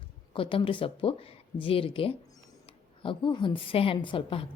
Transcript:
ಕೊತ್ತಂಬರಿ ಸೊಪ್ಪು, ಜೀರಿಗೆ ಹಾಗೂ ಹುಣಸೆ ಹಣ್ಣು ಸ್ವಲ್ಪ.